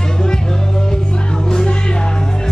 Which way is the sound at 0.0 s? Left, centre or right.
Left.